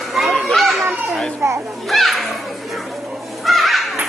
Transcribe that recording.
I see a monster in this.